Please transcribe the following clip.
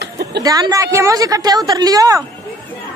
ध्यान रखिए मौसी, इकट्ठे उतर लियो।